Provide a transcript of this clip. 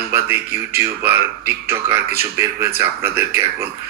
সাংবাদিক, YouTuber, TikToker কিছু বের হয়েছে, আপনাদেরকে এখন।